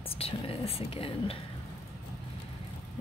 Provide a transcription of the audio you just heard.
Let's try this again.